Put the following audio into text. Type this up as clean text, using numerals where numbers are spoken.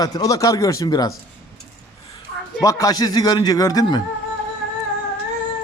Zaten o da kar görsün biraz. Bak kaşizi görünce gördün mü?